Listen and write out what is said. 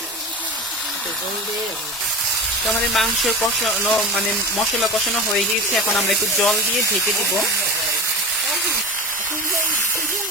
তো আমাদের মাংস কষানো মানে মশলা কষানো হয়ে গিয়েছে। এখন আমরা একটু জল দিয়ে ঢেকে দিব।